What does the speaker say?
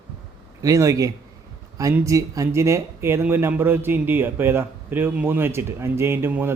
ഇനി നോക്കിയേ, 5, 5-നെ ഏതെങ്കിലും നമ്പർ വെച്ച് ഇൻറ്റു ചെയ്യുക. അപ്പോൾ ഏതാ? ഒരു 3 വെച്ചിട്ട് 5 ഇൻറ്റു 3.